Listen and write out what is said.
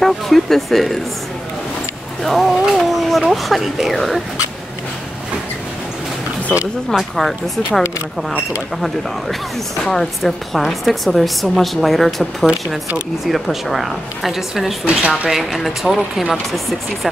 How cute this is. Oh, little honey bear. So this is my cart. This is probably gonna come out to like $100. These carts, they're plastic, so they're so much lighter to push and it's so easy to push around. I just finished food shopping and the total came up to